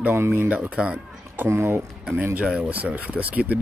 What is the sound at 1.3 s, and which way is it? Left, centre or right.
Speech, right.